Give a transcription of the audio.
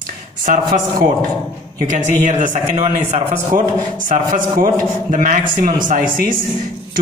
Surface coat. You can see here the second one is surface coat. Surface coat, the maximum size is